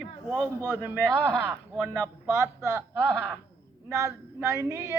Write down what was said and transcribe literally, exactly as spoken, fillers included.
போகும்போதுமே ஆஹா. உன்னை பார்த்தா ஆஹா. நான் நான் நீ.